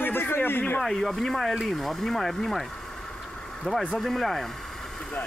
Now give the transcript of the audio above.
Быстрее обнимай ее, обнимай Алину, обнимай, обнимай. Давай, задымляем.